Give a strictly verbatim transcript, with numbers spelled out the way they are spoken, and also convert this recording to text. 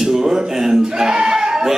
Tour, and uh,